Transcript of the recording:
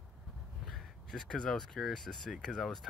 Just because I was curious to see, because I was